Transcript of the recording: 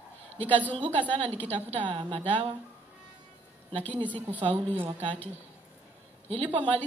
Nikazunguka sana nikitafuta madawa, lakini sikufaulu hiyo wakati. Nilipomaliza.